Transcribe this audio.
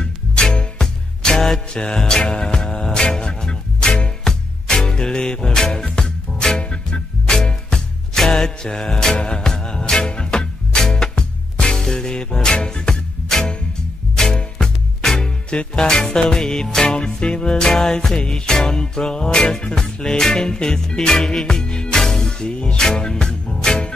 Jah Jah, deliver us. Jah Jah, deliver us. Took us away from civilization, brought us to slave in this big plantation.